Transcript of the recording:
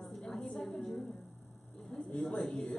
And he's like a junior. Wait, he